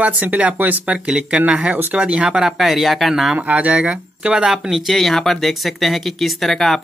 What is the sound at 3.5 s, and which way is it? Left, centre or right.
Speech, right.